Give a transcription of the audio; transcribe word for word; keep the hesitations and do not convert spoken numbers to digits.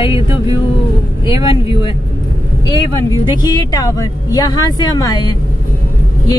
ये तो view ए one view है, ए वन व्यू। देखिए ये टावर, यहाँ से हम आए हैं, ये।